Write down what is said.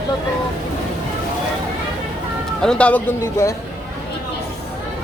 Lotto. Anong tawag doon dito eh? 80s.